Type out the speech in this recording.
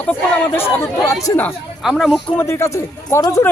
ততক্ষণ আমাদের সদস্য আসছে না। আমরা মুখ্যমন্ত্রীর কাছে করজোড়ে।